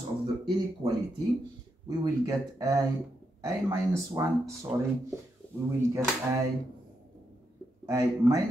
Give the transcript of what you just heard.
Of the inequality, we will get a minus 1, sorry, we will get a minus.